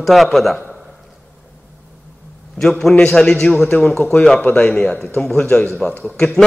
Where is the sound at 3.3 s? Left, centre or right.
Centre.